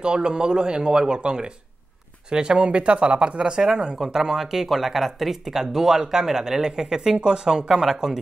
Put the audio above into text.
Todos los módulos en el Mobile World Congress. Si le echamos un vistazo a la parte trasera, nos encontramos aquí con la característica dual cámara del LG G5. Son cámaras con